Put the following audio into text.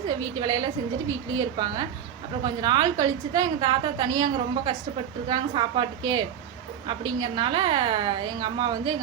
வீட்டு வேலையெல்லாம் செஞ்சுட்டு வீட்லேயே இருப்பாங்க. அப்புறம் கொஞ்ச நாள் கழித்து தான் எங்கள் தாத்தா தனியாக அங்கே ரொம்ப கஷ்டப்பட்டுருக்காங்க சாப்பாட்டுக்கே அப்படிங்கிறனால எங்கள் அம்மா வந்து எங்கள்.